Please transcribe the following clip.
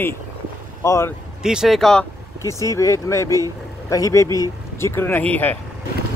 और तीसरे का किसी वेद में भी कहीं पे भी जिक्र नहीं है।